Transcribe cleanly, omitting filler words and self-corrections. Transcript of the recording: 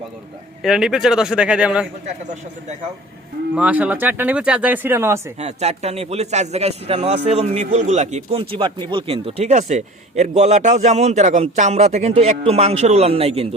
গরুটা। এটা নিপিল চারটা দর্শক দেখাই দিই আমরা। চারটা দর্শকদের দেখাও। মাশাআল্লাহ, চারটা নিপিল চার জায়গায় ছিটানো আছে। হ্যাঁ, চারটা নিপুলই চার জায়গায় ছিটানো আছে এবং নিপুল গুলা কি কঞ্চি বাট নিপুল কিন্তু, ঠিক আছে। এর গলাটাও যেমন সেরকম, চামড়াতে কিন্তু একটু মাংসের উলান নাই কিন্তু।